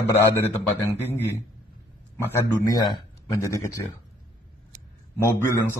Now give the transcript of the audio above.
Berada di tempat yang tinggi, maka dunia menjadi kecil. Mobil yang